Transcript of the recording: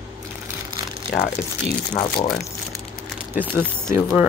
Y'all excuse my voice. This is silver.